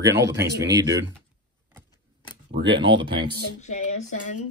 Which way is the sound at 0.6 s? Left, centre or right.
Centre.